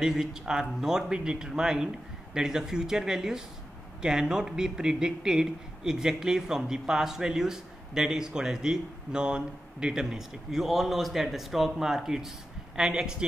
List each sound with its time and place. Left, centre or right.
0.0 s speech: centre